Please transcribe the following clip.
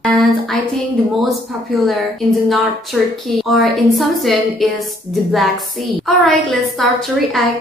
And I think the most popular in the North Turkey or in Samsun is the Black Sea. Alright, let's start to react.